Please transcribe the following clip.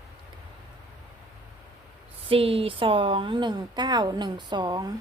421912